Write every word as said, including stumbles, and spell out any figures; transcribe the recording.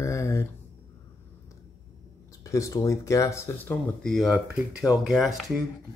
It's pistol length gas system with the uh, pigtail gas tube.